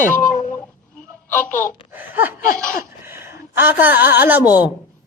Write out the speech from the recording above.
Opo. Alam mo,